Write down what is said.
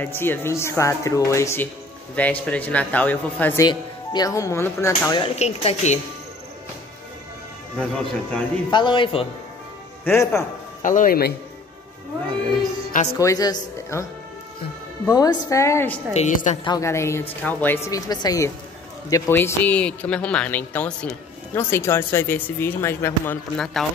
Dia 24 hoje, véspera de Natal, eu vou fazer me arrumando pro Natal. E olha quem que tá aqui. Nós vamos sentar ali? Falou oi, vô. Epa! Falou oi, mãe. Oi. As coisas... Hã? Boas festas! Feliz Natal, galerinha dos Cowboys. Esse vídeo vai sair depois de que eu me arrumar, né? Então, assim, não sei que horas você vai ver esse vídeo, mas me arrumando pro Natal.